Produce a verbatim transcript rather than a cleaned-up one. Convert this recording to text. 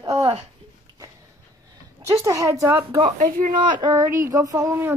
Uh, just a heads up, go if you're not already, go follow me on.